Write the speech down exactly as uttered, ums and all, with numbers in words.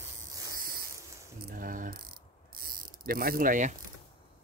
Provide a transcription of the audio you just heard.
Mình để máy xuống đây nha.